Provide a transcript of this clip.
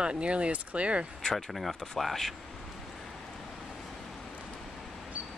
Not nearly as clear. Try turning off the flash.